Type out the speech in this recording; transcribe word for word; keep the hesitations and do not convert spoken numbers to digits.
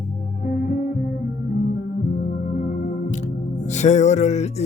세월을.